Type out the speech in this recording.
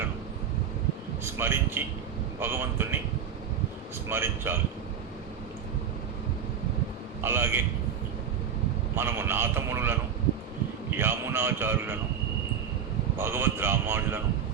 స్మరించి భగవంతుణ్ణి స్మరించాలి. అలాగే మనము నాథమునులను, యామునాచార్యులను, భగవద్ రామానుజులను.